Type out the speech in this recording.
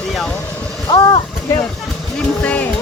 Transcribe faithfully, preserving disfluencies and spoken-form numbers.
เดี๋ยว โอ้ ริมเซ.